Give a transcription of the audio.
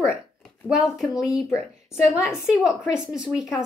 Welcome, Libra. So let's see what Christmas week has.